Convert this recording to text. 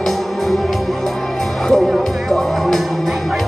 Không còn.